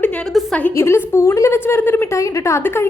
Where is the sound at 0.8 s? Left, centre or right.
Left.